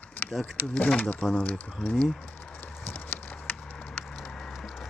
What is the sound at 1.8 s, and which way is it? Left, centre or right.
Speech, left.